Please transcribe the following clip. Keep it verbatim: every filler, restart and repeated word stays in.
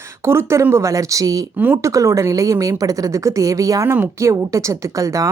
குருத்தெலும்பு வளர்ச்சி, மூட்டுக்களோட நிலையை மேம்படுத்துறதுக்கு தேவையான முக்கிய ஊட்டச்சத்துக்கள் தான்.